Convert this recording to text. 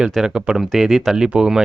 திறக்கப்படும் தேதி தள்ளி போகுமா?